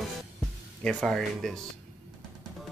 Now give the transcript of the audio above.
Get firing this.